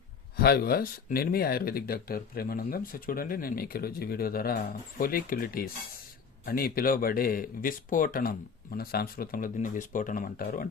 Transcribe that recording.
Hi was, నేను మీ ayurvedic doctor Premanandam. So చూడండి, నేను మీకు ఈరోజు ఈ వీడియో ద్వారా ఫోలిక్యులిటిస్ అని పిలువబడే విస్ఫోటనం, మన సంస్కృతంలో దీన్ని విస్ఫోటనం అంటారు.